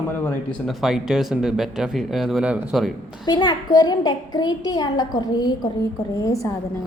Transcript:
പല വെറൈറ്റീസ് ഉണ്ട്, ഫൈറ്റേഴ്സ് ഉണ്ട്, ബെറ്റ അതുപോലെ സോറി. പിന്നെ അക്വേറിയം ഡെക്കറേറ്റ് ചെയ്യാനുള്ള കുറേ കുറേ കുറേ സാധനങ്ങൾ.